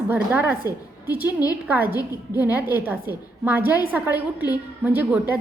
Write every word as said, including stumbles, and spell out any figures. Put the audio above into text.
भरदार असे. तिची नीट काळजी घेण्यात येत असे. माझी आई सकाळी उठली म्हणजे गोठ्यात.